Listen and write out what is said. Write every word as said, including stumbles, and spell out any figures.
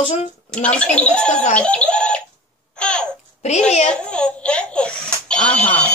Должен нам что-нибудь сказать. Привет! Ага.